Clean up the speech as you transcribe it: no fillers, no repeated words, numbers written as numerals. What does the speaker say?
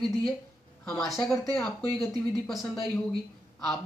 है। हम आशा करते हैं आपको ये गतिविधि पसंद आई होगी। आप।